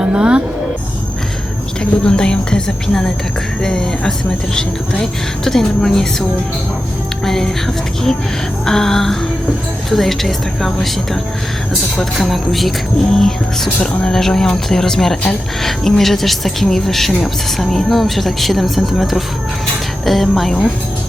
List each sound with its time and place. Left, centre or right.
0.0 s speech: centre
1.8 s speech: centre
7.3 s speech: centre
8.6 s speech: centre